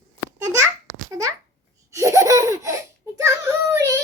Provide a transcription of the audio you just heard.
দাদা দাদা।